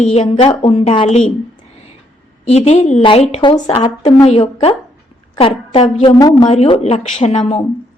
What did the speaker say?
ఉండాలి. ఇదే light house ఆత్మ యొక్క కర్తవ్యము మరియు లక్షణము.